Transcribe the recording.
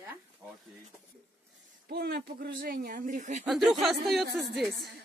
Окей. Полное погружение, Андрюха. Андрюха остается здесь.